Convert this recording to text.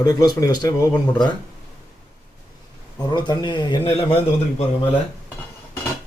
அப்படியே க்ளோஸ் பண்ணி வச்சிட்டேன். இப்போ ஓப்பன் பண்ணுறேன். ஓரளவு தண்ணி எண்ணெய் எல்லாம் மேலே வந்துருக்கு பாருங்கள் மேலே.